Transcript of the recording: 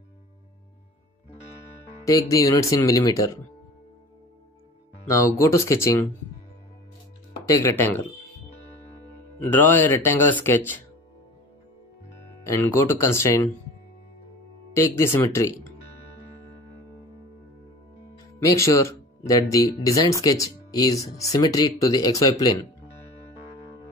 Take the units in millimeter. Now go to sketching, take rectangle. Draw a rectangular sketch and go to constraint, take the symmetry. Make sure that the design sketch is symmetry to the XY plane.